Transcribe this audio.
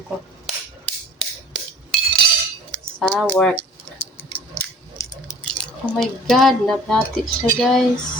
Ko sa work. Oh my God, nabati siya, guys.